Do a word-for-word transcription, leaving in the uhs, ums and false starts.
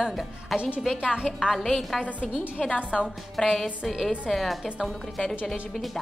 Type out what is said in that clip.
A gente vê que a, a lei traz a seguinte redação para essa questão do critério de elegibilidade.